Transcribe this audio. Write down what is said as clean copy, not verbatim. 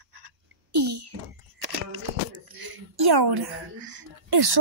Y ahora, eso.